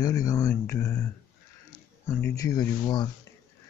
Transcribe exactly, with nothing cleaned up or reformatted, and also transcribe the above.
Teoricamente quanti giga ti guardi.